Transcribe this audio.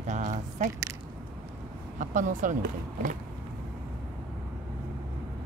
ださい。葉っぱのお皿に置いてあげようかね。